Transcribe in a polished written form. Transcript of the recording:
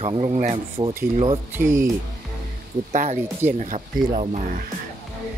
ของโรงแรม Fourteen Rose ที่ กุต้ารีเจียนนะครับ ที่เรามา